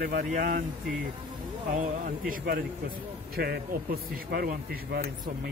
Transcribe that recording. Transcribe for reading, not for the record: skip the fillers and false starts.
Le varianti, anticipare di così, cioè o posticipare o anticipare insomma.